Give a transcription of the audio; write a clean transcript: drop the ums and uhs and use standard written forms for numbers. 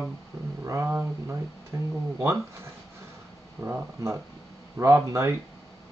Rob Nightingale 1? Rob Knight.